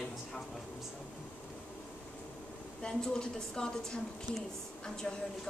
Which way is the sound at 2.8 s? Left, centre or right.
Centre.